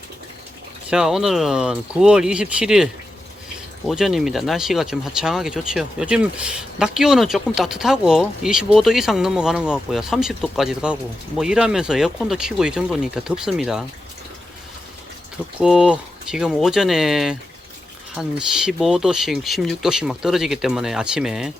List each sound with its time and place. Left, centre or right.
0.9 s speech: centre
15.6 s speech: centre